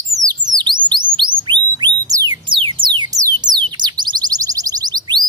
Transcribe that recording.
(no speech)